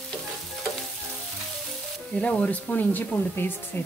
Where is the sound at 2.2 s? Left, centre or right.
Left.